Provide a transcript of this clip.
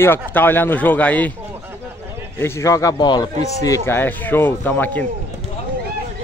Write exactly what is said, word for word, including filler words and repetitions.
Ó, que tá olhando o jogo aí. Esse joga bola, Psica, é show. Tamo aqui.